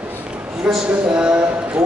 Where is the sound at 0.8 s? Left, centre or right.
Right.